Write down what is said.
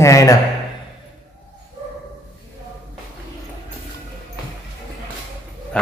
Hai nè.